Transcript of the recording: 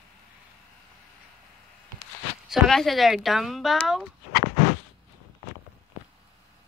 So like I said, they're Dumbo.